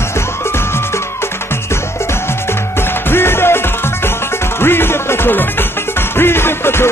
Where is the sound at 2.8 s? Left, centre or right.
Left.